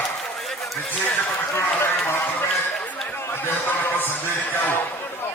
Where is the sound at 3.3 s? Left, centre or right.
Left.